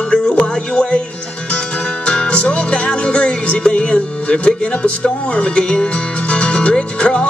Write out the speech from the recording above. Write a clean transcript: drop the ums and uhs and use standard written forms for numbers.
While you wait. So down in Greasy Bend, they're picking up a storm again. The bridge across.